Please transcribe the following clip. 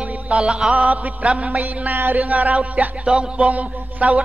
តល្អពីត្រឹមមីណារឿងរ៉ាវតាក់ទងពងសៅ។